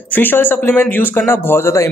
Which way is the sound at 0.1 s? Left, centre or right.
Left.